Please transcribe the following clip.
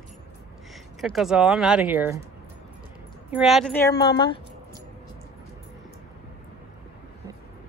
Coco's all, I'm out of here. You're out of there, Mama?